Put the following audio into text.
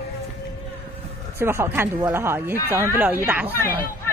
是不是好看多了哈？也整不了一大筐。